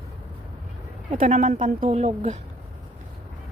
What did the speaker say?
Ito naman pantulog.